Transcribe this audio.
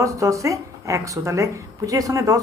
10 10-এ 100, তাহলে 25-এর সঙ্গে 10।